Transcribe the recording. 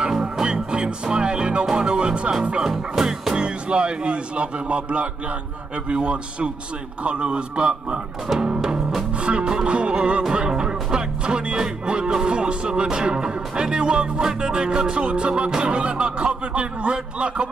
Winking, smiling, I want to attack fam. Think he's like he's loving my black gang. Everyone suit, same color as Batman. Flip a quarter a brick, back 28 with the force of a gym. Anyone think that they can talk to my clear and I'm covered in red like a